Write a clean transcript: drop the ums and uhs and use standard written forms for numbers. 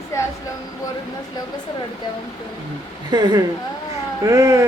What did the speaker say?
असल्यावर बोलत नसल्यावर कसं रडत्या मग तुम्ही? हा.